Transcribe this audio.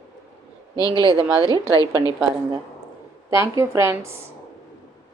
நீங்களும் இதை மாதிரி ட்ரை பண்ணி பாருங்கள். Thank you friends.